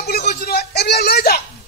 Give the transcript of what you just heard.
বুলি কৈছো নহয়, এইবিলাক লৈ যা।